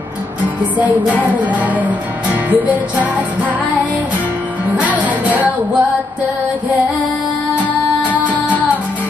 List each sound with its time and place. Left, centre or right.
0.7 s music: centre
4.8 s music: centre